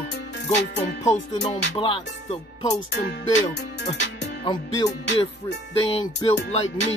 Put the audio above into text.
Go from posting on blocks to posting bail. I'm built different, they ain't built like me.